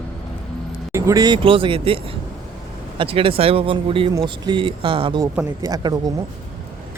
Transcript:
ಈ ಗುಡಿ ಕ್ಲೋಸ್ ಆಗೈತಿ. ಆಚೆ ಕಡೆ ಸಾಯಿಬಾಬಾನ ಗುಡಿ ಮೋಸ್ಟ್ಲಿ ಅದು ಓಪನ್ ಐತಿ, ಆ ಕಡೆ ಹೋಗುಮು.